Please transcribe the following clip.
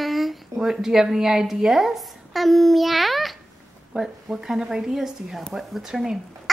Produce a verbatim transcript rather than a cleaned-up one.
What, do you have any ideas? Um, yeah. What, what kind of ideas do you have? What, what's her name?